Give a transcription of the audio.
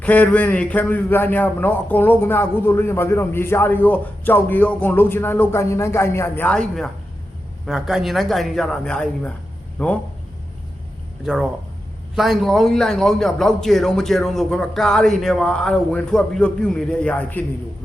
ခဲတွင်းတွေခဲမီပိုင်းတွေနော်အကုန်လုံးခင်ဗျာအခုဆိုလို့ရှိရင်ဘာဖြစ်တော့မြေရှားတွေရောကျောက်တွေရောအကုန်လုံးချင်းတိုင်းလုံးကန်ချင်းတိုင်းကန်နေအများကြီးခင်ဗျာ။ခင်ဗျာကန်ချင်းတိုင်းကန်နေကြတာအများကြီးခင်ဗျာနော်အဲကြတော့လှိုင်ခေါင်းကြီးလှိုင်ခေါင်းကြီးကဘလောက်ကျဲတော့မကျဲတော့ဆိုခင်ဗျာကားတွေနဲ့ပါအဲ့တော့ဝင်ထွက်ပြီးတော့ပြုတ်နေတဲ့အရာတွေဖြစ်နေလို့။